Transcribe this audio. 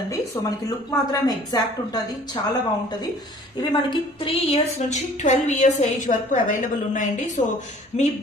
So మనకి look మాత్రం exact ఉంటుంది, చాలా బాగుంటది. ఇవి మనకి 3 ఇయర్స్ నుంచి 12 ఇయర్స్ ఏజ్ వరకు అవైలబుల్ ఉన్నాయండి. సో మీ